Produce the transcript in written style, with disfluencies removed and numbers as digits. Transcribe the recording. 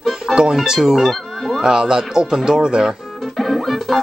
Going to that open door there.